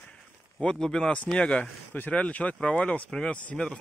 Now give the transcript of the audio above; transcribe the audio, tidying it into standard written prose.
Вот глубина снега. То есть реально человек проваливался примерно сантиметров.